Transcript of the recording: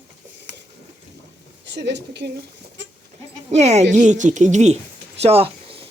Сиди спокійно. Ні, дві тільки, дві. Все.